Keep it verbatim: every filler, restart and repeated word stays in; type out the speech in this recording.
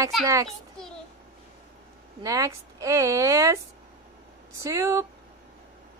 Next, next. Next is two.